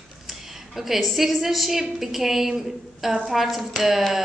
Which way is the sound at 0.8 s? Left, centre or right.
Centre.